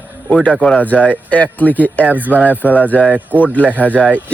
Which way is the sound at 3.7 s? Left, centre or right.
Left.